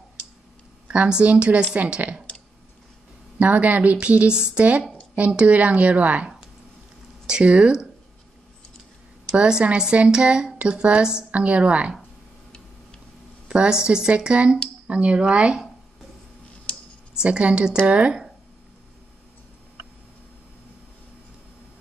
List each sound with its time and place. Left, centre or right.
0.8 s speech: right
3.3 s speech: right
7.2 s speech: centre
9.3 s speech: centre
13.5 s speech: centre
16.7 s computer keyboard: centre
17.2 s speech: right